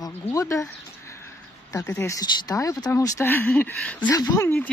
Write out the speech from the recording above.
Года. Так, это я все читаю, потому что запомнить.